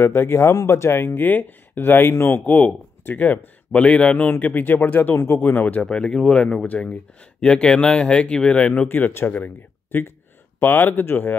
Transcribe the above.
रहता है कि हम बचाएंगे राइनो को, ठीक है। भले ही राइनो उनके पीछे पड़ जाए तो उनको कोई ना बचा पाए, लेकिन वो राइनो को बचाएंगे। यह कहना है कि वे राइनो की रक्षा करेंगे, ठीक। पार्क जो है।